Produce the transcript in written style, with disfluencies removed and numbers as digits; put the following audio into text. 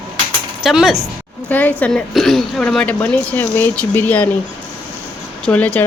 ચમ્મસ guys. અને આપણા માટે બની છે વેજ બિરયાની, છોલે ચણા.